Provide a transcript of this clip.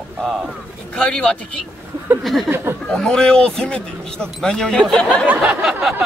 ああ、怒りは敵。己を責めて一つ何を言わせ。